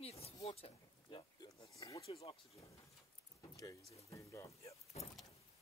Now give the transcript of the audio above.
Needs water. Yeah, that's Water is oxygen. Okay, he's going to bring him down. Yep.